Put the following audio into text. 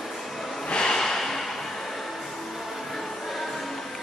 (no speech)